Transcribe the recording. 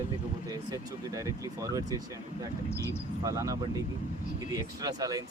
లేకపోతే ఎస్హెచ్ఓకి directly forward చేసేయండి that ఈ ఫలానా బండికి ఇది ఎక్స్ట్రా సలైన్.